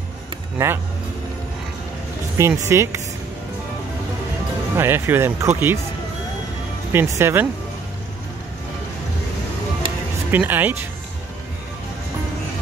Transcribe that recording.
Nah. Spin 6. Oh yeah, a few of them cookies. Spin 7. Spin 8.